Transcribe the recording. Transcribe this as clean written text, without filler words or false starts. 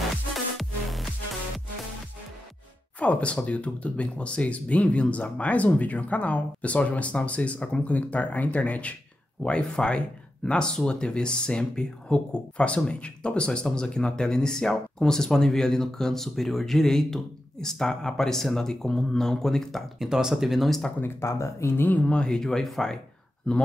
Fala pessoal do YouTube, tudo bem com vocês? Bem-vindos a mais um vídeo no canal. Pessoal, já vou ensinar vocês a como conectar a internet Wi-Fi na sua TV Semp Roku facilmente. Então pessoal, estamos aqui na tela inicial. Como vocês podem ver ali no canto superior direito, está aparecendo ali como não conectado. Então essa TV não está conectada em nenhuma rede Wi-Fi no momento.